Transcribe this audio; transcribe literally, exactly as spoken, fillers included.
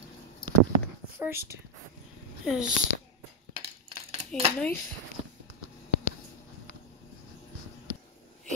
First is a knife.